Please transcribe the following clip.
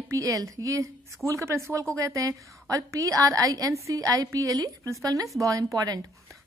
ये स्कूल के प्रिंसिपल को कहते हैं, और PRINCIPLE principal means बहुत इंपॉर्टेंट।